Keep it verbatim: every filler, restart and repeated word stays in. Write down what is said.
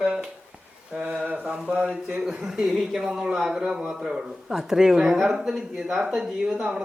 സമ്പാദിച്ച് ജീവിക്കണം എന്നുള്ള ആഗ്രഹം മാത്രമേ ഉള്ളൂ. അത്രയേ ഉള്ളൂ. യഥാർത്ഥത്തിൽ യഥാർത്ഥ ജീവിതം അവിടെ.